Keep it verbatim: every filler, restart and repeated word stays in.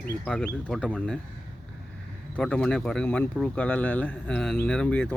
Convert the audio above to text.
நீங்கள் பார்க்குறது தோட்ட மண். தோட்ட மண்ணே பாருங்கள், மண்புழுக்களால் நிரம்பிய.